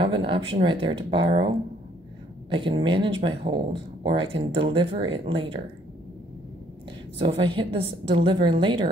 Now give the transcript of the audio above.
Have an option right there to borrow. I can manage my hold, or I can deliver it later. So if I hit this deliver later